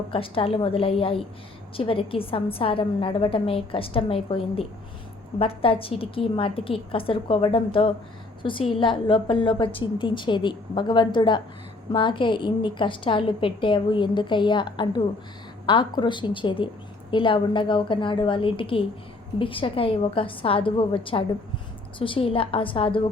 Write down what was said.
కష్టాలు మొదలయ్యాయి. చివరికి సంసారం నడవటమే కష్టమైపోయింది. భర్త చీటికి మాటికి కసురుకోవడంతో సుశీల లోపల్లోపల చింతించేది. భగవంతుడా, మాకే ఇన్ని కష్టాలు పెట్టావు ఎందుకయ్యా అంటూ ఆక్రోశించేది. ఇలా ఉండగా ఒకనాడు వాళ్ళ ఇంటికి భిక్షకై ఒక సాధువు వచ్చాడు. సుశీల ఆ సాధువు.